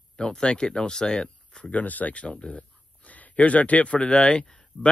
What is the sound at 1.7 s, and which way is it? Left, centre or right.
Speech, left.